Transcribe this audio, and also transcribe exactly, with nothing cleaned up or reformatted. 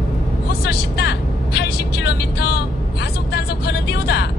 호설 식당 팔십 킬로미터 과속 단속하는 디오다.